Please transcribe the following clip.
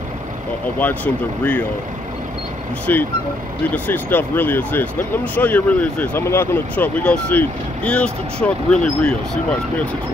Are watching the real. You see, you can see stuff really exists. Let me show you it really exists. I'm gonna knock on the truck. We're gonna see, is the truck really real? See, watch, pay attention.